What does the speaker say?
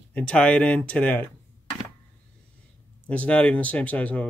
and tie it into that. It's not even the same size hose.